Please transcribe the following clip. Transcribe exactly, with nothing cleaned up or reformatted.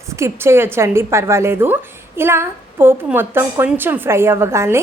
Skip చేయొచ్చండి, పర్వాలేదు. ఇలా పోపు మొత్తం కొంచెం ఫ్రై అవ్వగానే.